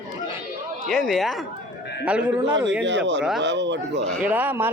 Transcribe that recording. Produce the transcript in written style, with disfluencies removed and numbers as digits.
ఏంది నలుగురు ఉన్నారు, ఏంది చెప్పరు? పట్టుకో. ఇక్కడ.